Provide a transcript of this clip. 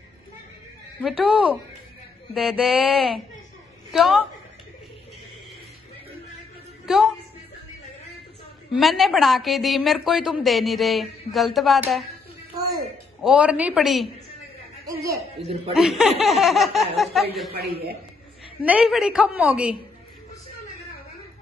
मिठू दे दे। क्यों क्यों? मैंने बना के दी, मेरे को ही तुम दे नहीं रहे, गलत बात है। और नहीं पड़ी। इधर पड़ी है, उसको इधर पड़ी है। नहीं पड़ी, खम होगी।